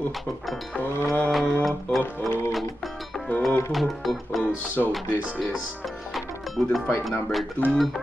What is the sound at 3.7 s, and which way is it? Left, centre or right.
Music, centre.